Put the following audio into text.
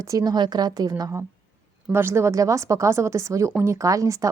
І креативного. Важливо для вас показувати свою унікальність та